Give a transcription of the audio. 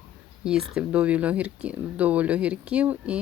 Їсти вдоволь огірків і.